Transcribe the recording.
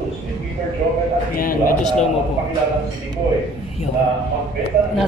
Yan, medyo slow mo po. Yun.